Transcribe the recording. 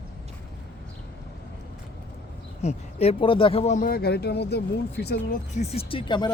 এরপরে দেখাবো আমরা গাড়িটার মধ্যে মূল ফিচার হলো 360 ক্যামেরা।